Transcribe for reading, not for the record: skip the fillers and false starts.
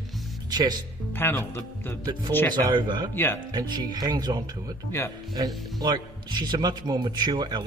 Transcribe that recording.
Chest panel, the that falls checker over. Yeah. And she hangs onto it. Yeah. And like, she's a much more mature